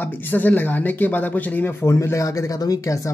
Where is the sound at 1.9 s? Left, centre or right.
Left.